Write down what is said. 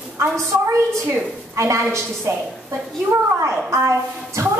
I'm sorry too, I managed to say, but you were right. I totally